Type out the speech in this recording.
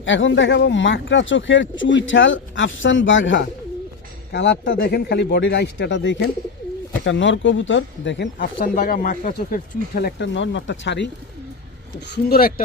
এখন দেখাবো মাকড়া চোখের চুইঠাল আফসান বাঘা। কালারটা দেখেন, খালি বডির আইসটাটা দেখেন। একটা নর কবুতর দেখেন, আফসান বাঘা মাকড়া চোখের চুইঠাল একটা নর, নরটা ছাড়ি, খুব সুন্দর একটা।